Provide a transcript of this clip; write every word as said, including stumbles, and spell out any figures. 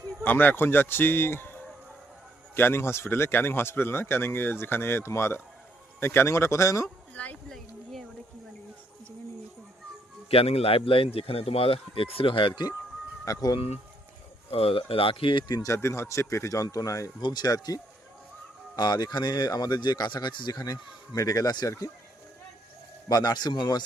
আমরা এখন যাচ্ছি ক্যানিং হসপিটালে। ক্যানিং হসপিটাল না, ক্যানিংয়ে যেখানে তোমার, ক্যানিং ওটা কোথায় জানো? লাইফ লাইন ইয়ে ওটা কি বলে যেখানে ক্যানিং লাইফ লাইন, যেখানে তোমার এক্স রে হয় আর কি। এখন রাখি তিন চার দিন হচ্ছে পেটে যন্ত্রণায় ভুগছে আর কি। আর এখানে আমাদের যে কাছাকাছি যেখানে মেডিকেল আছে আর কি, বা নার্সিংহোম।